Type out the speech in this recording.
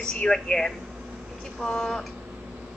See you again. Thank you po.